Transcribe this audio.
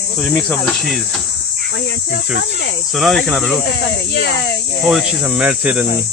So you mix up the cheese into it. So now you can have a look. All the cheese are melted and.